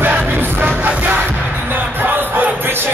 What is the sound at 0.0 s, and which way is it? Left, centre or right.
Music, right.